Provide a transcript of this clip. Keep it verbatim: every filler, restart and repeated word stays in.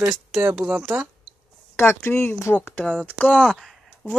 Без те водата. Както и влог трябва да такова.